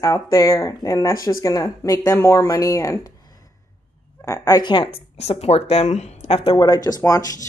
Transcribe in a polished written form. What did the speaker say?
out there, and that's just gonna make them more money, and I can't support them after what I just watched.